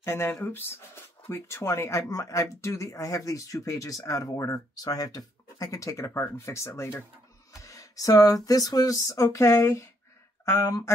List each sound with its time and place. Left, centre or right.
0.0 s speech: left
7.5 s a sound: left
8.5 s speech: left